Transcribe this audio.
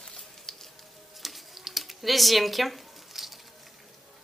Резинки.